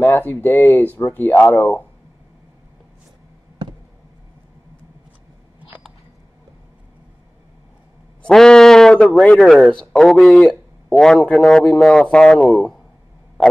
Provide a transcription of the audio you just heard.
Matthew Days, rookie auto. For the Raiders, Obi-Wan Kenobi Melifonwu. Out